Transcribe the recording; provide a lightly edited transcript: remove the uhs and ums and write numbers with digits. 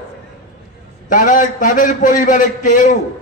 তারা তাদের পরিবারে কেউ।